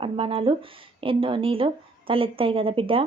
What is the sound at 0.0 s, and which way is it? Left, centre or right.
Speech, right.